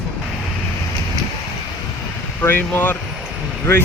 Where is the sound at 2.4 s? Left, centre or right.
Left.